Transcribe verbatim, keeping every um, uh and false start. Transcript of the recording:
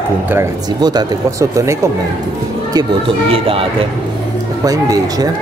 Appunto ragazzi, votate qua sotto nei commenti che voto gli date. E qua invece.